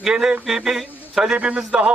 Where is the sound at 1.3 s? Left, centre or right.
Right.